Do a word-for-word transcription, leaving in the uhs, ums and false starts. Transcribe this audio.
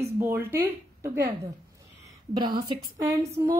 Is bolted together. Brass expands more.